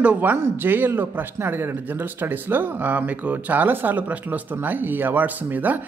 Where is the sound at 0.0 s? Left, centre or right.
Right.